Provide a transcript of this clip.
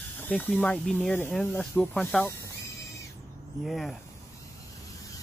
I think we might be near the end. Let's do a punch out. Yeah.